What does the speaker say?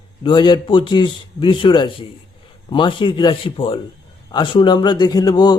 2025 বৃষ রাশি মাসিক রাশিফল। আসুন আমরা দেখে নেব।